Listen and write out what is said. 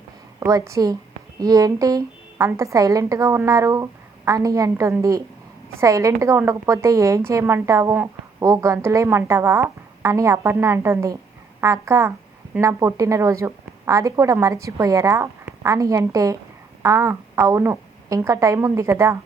వచ్చి ఏంటి అంత సైలెంట్గా ఉన్నారు అని అంటుంది. సైలెంట్గా ఉండకపోతే ఏం చేయమంటావు, ఓ గంతులేయమంటావా అని అపర్ణ అంటుంది. అక్క నా పుట్టినరోజు అది కూడా మర్చిపోయారా అని అంటే, అవును ఇంకా టైం ఉంది కదా.